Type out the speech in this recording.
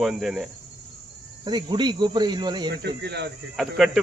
ಒಂದೇನೆ. ಅದೇ ಗುಡಿ ಗೋಪುರ ಇಲ್ವಲ್ಲ, ಏನಕ್ಕೆ? ಅದು ಕಟ್ಟು.